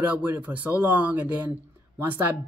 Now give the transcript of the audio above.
Up with it for so long, and then once I